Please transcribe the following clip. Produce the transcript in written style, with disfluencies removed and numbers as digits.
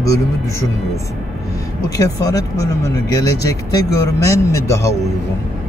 Bölümü düşünmüyorsun. Bu kefaret bölümünü gelecekte görmen mi daha uygun?